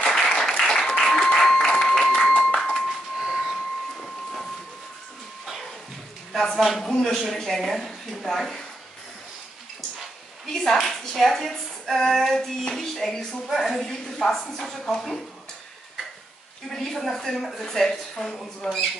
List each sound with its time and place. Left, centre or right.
0.0 s applause: centre
2.1 s a sound: centre
2.9 s a sound: centre
4.0 s train: centre
6.5 s speech: centre
10.4 s a woman's voice: centre
16.7 s a woman's voice: centre